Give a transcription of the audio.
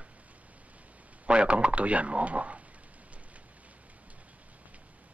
我又感覺到有人摸我。